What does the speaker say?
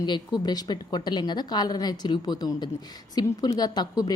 ఎక్కువ బ్రష్ పెట్టి కొట్టలేం కదా, కాలర్ అనేది చిరిగిపోతూ ఉంటుంది. సింపుల్గా తక్కువ.